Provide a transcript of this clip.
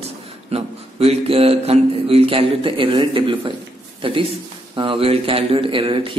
Now we will calculate the error rate W5. That is, we will calculate error rate.